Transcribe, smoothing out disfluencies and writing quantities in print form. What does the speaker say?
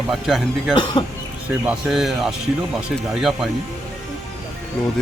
বাচ্চা হ্যান্ডিক্যাপ, সে বাসে আসছিল, বাসে জায়গা পায়নি।